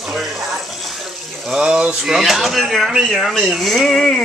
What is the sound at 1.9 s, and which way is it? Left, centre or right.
Speech, centre.